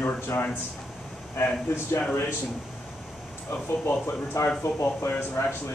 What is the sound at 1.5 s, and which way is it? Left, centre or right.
Speech, left.